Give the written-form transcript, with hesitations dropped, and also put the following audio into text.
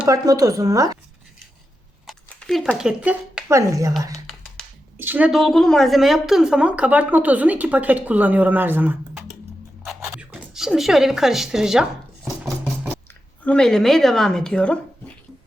Kabartma tozum var. Bir pakette vanilya var. İçine dolgulu malzeme yaptığım zaman kabartma tozunu 2 paket kullanıyorum her zaman. Şimdi şöyle bir karıştıracağım. Unumu elemeye devam ediyorum.